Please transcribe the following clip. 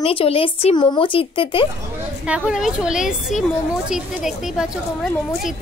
আমি চলে এসেছি মোমো চিত্তেতে। এখন আমি চলে এসেছি মোমো চিত্তে, দেখতেই পাচ্ছ তোমরা মোমো চিত্তে।